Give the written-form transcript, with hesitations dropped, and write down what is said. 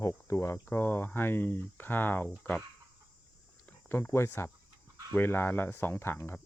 6 ตัวก็ให้ข้าวกับ ต้นกล้วยสับ เวลาละ 2 ถังครับ